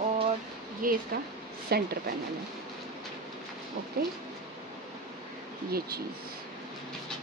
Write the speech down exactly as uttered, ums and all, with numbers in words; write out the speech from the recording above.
और ये इसका सेंटर पैनल है। ओके, ये चीज़।